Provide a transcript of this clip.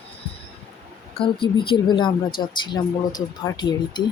কালকে বিকেলবেলা আমরা যাচ্ছিলাম মূলত ভাটিয়ারিতে।